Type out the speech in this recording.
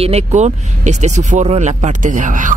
Viene con su forro en la parte de abajo.